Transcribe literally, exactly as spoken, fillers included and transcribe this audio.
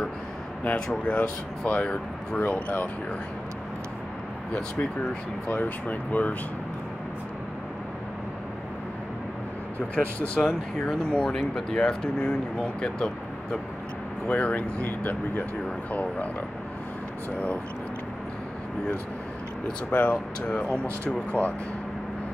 Natural gas fired grill out here. You got speakers and fire sprinklers. You'll catch the sun here in the morning, but the afternoon you won't get the, the glaring heat that we get here in Colorado. So, because it's about uh, almost two o'clock.